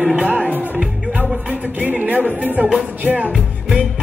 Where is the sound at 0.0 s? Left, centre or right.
Centre.